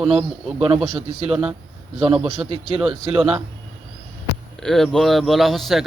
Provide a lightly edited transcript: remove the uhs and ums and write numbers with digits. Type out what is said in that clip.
কোনো গণবসতি ছিল না, জনবসতি ছিল না। বলা হচ্ছে।